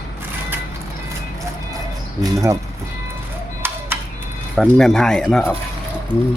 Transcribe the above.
นี่นะครับ ฝันแม่นให้นะครับ